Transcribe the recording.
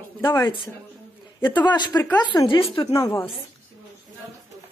Давайте. Это ваш приказ, он действует на вас.